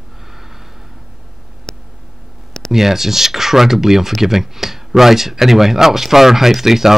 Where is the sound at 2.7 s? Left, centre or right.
Centre.